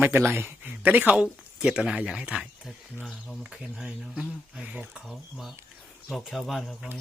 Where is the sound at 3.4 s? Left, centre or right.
Centre.